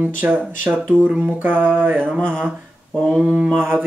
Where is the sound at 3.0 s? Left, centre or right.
Centre.